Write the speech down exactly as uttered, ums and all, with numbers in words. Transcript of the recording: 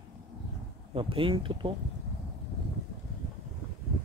ペイントと。